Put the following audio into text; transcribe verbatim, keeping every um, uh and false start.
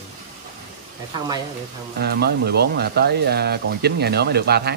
Tháng mấy á, tháng mấy? À, mới mười bốn mà tới còn chín ngày nữa mới được ba tháng.